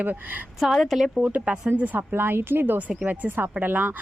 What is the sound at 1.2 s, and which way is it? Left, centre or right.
Speech, right.